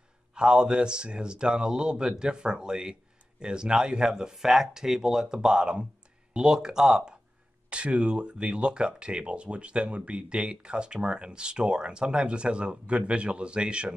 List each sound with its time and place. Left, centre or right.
0.3 s speech: centre
7.7 s speech: right